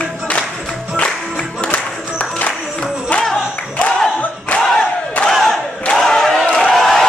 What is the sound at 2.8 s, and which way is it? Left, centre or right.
Music, centre.